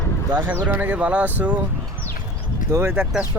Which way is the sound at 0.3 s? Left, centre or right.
Right.